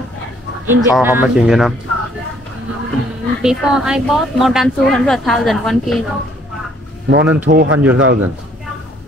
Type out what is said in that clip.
In Vietnam. How much in Vietnam? Before I bought more than 200,000 1 kilo. More than 200,000.